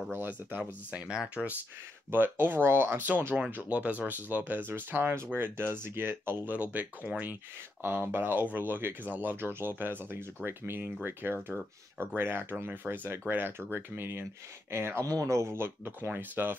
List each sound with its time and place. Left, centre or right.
0.1 s speech: right
0.9 s speech: centre
2.0 s speech: right
6.5 s speech: right